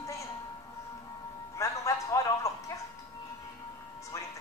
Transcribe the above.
Inn. Men om jeg tar av lokket, så går.